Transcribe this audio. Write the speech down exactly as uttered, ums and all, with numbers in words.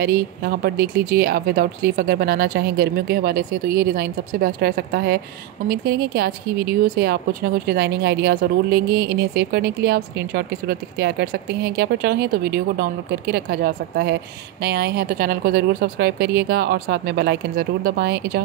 यहाँ पर देख लीजिए, आप विदाउट स्लीव अगर बनाना चाहें गर्मियों के हवाले से तो ये डिज़ाइन सबसे बेस्ट रह सकता है। उम्मीद करेंगे कि आज की वीडियो से आप कुछ ना कुछ डिज़ाइनिंग आइडिया ज़रूर लेंगे। इन्हें सेव करने के लिए आप स्क्रीनशॉट की सूरत इख्तियार कर सकते हैं या फिर चाहें तो वीडियो को डाउनलोड करके रखा जा सकता है। नए आए हैं तो चैनल को ज़रूर सब्सक्राइब करिएगा और साथ में बेल आइकन ज़रूर दबाएँ। इजाज़त।